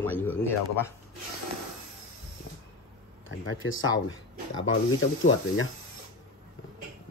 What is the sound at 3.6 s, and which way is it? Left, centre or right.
Speech, left.